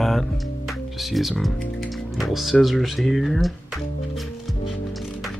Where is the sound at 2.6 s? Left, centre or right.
Centre.